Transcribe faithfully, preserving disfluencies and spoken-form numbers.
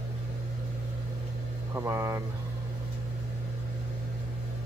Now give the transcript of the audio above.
Come on.